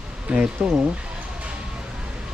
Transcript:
Ito oh.